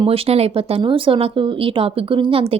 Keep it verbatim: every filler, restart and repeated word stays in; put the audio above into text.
Emotional అయిపోతాను. So నాకు ఈ టాపిక్ గురించి అంత.